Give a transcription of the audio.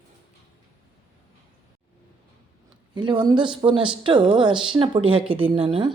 ಇಲ್ಲಿ 1 ಸ್ಪೂನಷ್ಟು ಅರಿಶಿನ ಪುಡಿ ಹಾಕಿದ್ದೀನಿ ನಾನು.